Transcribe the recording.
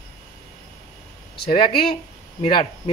¿Se ve aquí? Mirad.